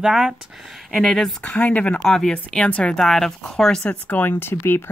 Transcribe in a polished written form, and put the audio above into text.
That, and it is kind of an obvious answer that of course it's going to be